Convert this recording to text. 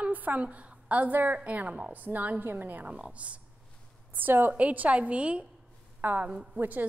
From other animals, non-human animals. So HIV, which is